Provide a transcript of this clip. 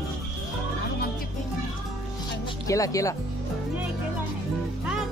केला केला। नहीं, केला नहीं। हाँ।